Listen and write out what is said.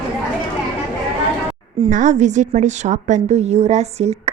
ನಾವು ವಿಸಿಟ್ ಮಾಡಿ ಶಾಪ್ ಬಂದು ಯೂರಾ ಸಿಲ್ಕ್.